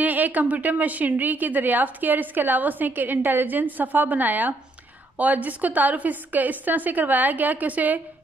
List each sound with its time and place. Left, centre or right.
0.0 s a woman's voice: right